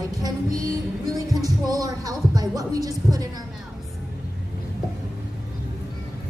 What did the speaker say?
Can we really control our health by what we just put in our mouths?